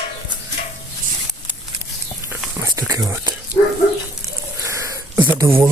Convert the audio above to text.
Ось таке от. Задоволення.